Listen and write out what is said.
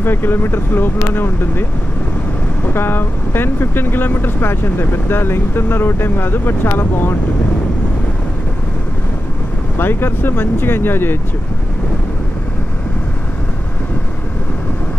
5 kilometres లోపులోనే ఉంటుంది. ఒక 10-15 kilometres patch అంతే, పెద్ద లెంగ్త్ ఉన్న రోడ్ ఏం కాదు, బట్ చాలా బాగుంటుంది. బైకర్స్ మంచిగా ఎంజాయ్ చేయొచ్చు.